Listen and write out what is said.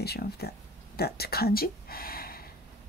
Of that kanji.